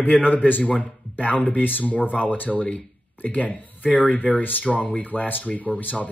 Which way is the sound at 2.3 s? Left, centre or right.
Left.